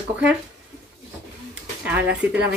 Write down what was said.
Recoger a las 7 de la mañana.